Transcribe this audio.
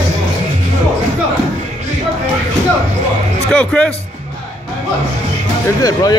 Let's go, Chris. You're good, bro. You're